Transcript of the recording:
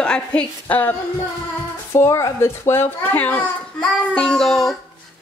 I picked up 4 of the 12 count single.